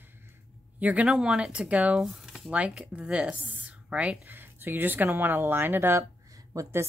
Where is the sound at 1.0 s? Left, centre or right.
Centre.